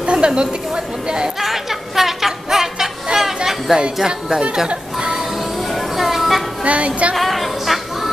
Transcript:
だんだん乗ってきます。乗って。大ちゃん、大ちゃん。大ちゃん。